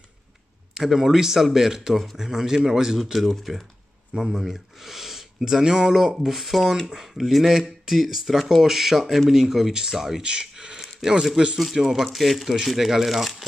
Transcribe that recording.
Abbiamo Luis Alberto, ma mi sembra quasi tutte doppie. Mamma mia. Zaniolo, Buffon, Linetti, Strakosha e Milinkovic Savic. Vediamo se quest'ultimo pacchetto ci regalerà.